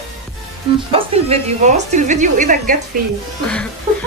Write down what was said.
بوظت الفيديو، بوظت الفيديو وايدك جت فيه.